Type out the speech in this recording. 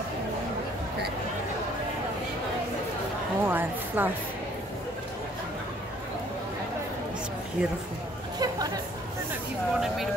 Oh, I fluff. It's beautiful. I don't know if you wanted me to.